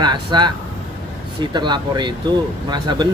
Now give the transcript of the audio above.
Merasa si terlapor itu merasa benar.